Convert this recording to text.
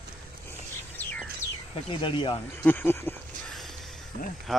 ڪچي دڙي آ هاڻي. ها.